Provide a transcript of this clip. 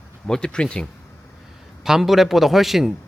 Multi printing. Bamboo wrap보다 훨씬.